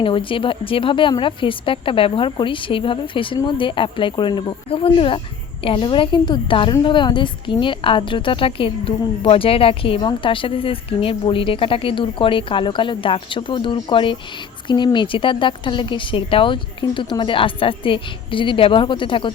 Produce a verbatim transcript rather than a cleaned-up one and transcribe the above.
নেবো। যেভাবে আমরা ফেস প্যাকটা ব্যবহার করি সেইভাবে ফেসের মধ্যে অ্যাপ্লাই করে নেব। দেখো বন্ধুরা, অ্যালোভেরা কিন্তু দারুণভাবে আমাদের স্কিনের আর্দ্রতাটাকে বজায় রাখে এবং তার সাথে সাথে স্কিনের বলিরেখাটাকে দূর করে, কালো কালো দাগ ছোপও দূর করে, স্কিনের মেচেদার দাগ থাকলে সেটাও কিন্তু তোমাদের আস্তে আস্তে যদি ব্যবহার করতে থাকো।